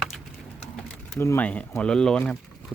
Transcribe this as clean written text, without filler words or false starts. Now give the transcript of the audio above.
รุ่นใหม่หัวโล้นๆครับ